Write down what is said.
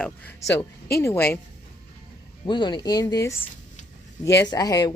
So anyway, we're going to end this. Yes, I had